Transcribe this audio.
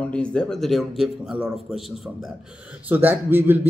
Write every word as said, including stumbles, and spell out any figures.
Is there, but they don't give a lot of questions from that. So that we will be.